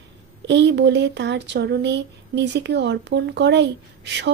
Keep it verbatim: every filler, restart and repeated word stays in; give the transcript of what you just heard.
এই বলে তাঁর চরণে নিজেকে অর্পণ করাই।